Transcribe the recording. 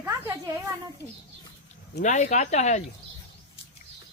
કાં કે હજી આવ્યા નથી? ના, એ કાચા હે હજી.